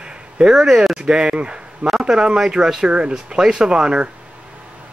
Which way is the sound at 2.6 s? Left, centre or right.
Right.